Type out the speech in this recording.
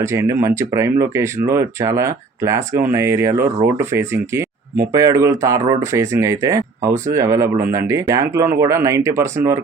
చేయండి. మంచి ప్రైమ్ లొకేషన్లో, చాలా క్లాస్గా ఉన్న ఏరియాలో, రోడ్డు ఫేసింగ్కి 30 అడుగుల tar road facing అయితే హౌస్ అవైలబుల్ ఉందండి. బ్యాంక్ లోన్ కూడా 90% వరకు.